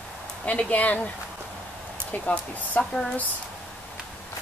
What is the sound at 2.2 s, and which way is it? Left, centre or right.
Speech, left.